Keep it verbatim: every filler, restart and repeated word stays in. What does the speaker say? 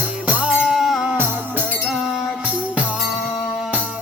Shiva Sada Shiva.